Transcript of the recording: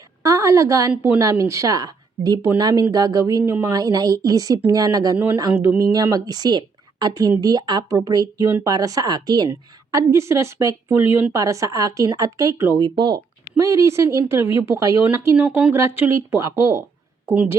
Aalagaan po namin siya. Di po namin gagawin yung mga inaiisip niya na ganun ang dumi niya mag-isip at hindi appropriate yun para sa akin at disrespectful yun para sa akin at kay Chloe po. May recent interview po kayo na kino-congratulate po ako. Kung